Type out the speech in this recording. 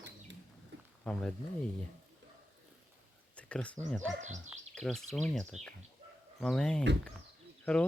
Вам видно її? Це красуня така, красуня така, маленька.